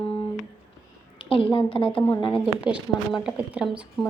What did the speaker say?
ఇల్లంతానైతే మొన్ననే దులిపేసినాం అన్నమాట. పిత్రం.